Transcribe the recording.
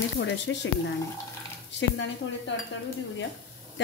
आणि थोडेसे शेंगदाणे. शेंगदाणे थोडे तडतडू देऊया.